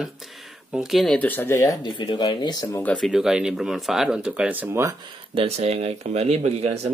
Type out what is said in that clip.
Mungkin itu saja ya di video kali ini. Semoga video kali ini bermanfaat untuk kalian semua. Dan saya ingatkan kembali bagi kalian semua.